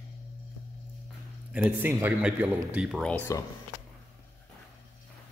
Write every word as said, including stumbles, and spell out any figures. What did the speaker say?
And it seems like it might be a little deeper also.